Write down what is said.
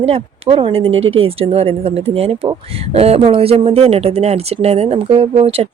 അതിനപ്പുറമാണ് ഇതിന്റെ ഒരു ടേസ്റ്റ് എന്ന് പറയുന്ന സമയത്ത്. ഞാനിപ്പോൾ മുളക് ചമ്മന്തി തന്നെ കേട്ടോ ഇതിനെ അടിച്ചിട്ടുണ്ടായിരുന്നത്. നമുക്ക് ഇപ്പോൾ.